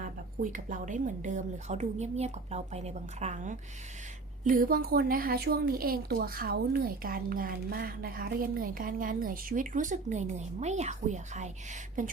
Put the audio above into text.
แบบคุยกับเราได้เหมือนเดิม หรือเขาดูเงียบๆกับเราไปในบางครั้ง หรือบางคนนะคะ ช่วงนี้เองตัวเขาเหนื่อยการงานมากนะคะ เรียนเหนื่อยการงานเหนื่อยชีวิตรู้สึกเหนื่อยเหนื่อยไม่อยากคุยกับใครเป็น